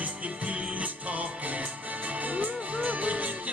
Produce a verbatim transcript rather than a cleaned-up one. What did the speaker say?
The blues talking.